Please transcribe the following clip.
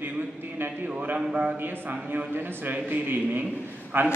විමුක්තිය නැති ඕරම්භාගීය සංයෝජන ක්ෂය කිරීමෙන්.